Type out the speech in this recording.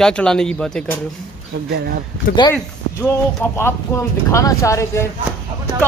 क्या चलाने की बातें कर रहे हो यार। तो गाइस जो अब आपको हम दिखाना चाह रहे थे।